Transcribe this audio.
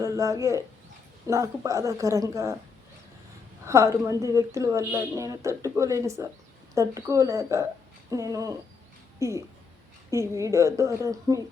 అలాగే నాకు బాధాకరంగా 6 మంది వ్యక్తుల వల్ల నేను తట్టుకోలేక నేను ఈ వీడియో ద్వారా.